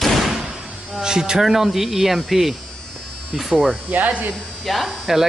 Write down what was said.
She turned on the EMP before. Yeah, I did. Yeah?